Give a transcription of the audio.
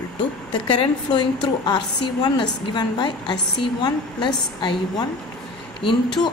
To the current flowing through RC1 is given by IC1 plus I1 into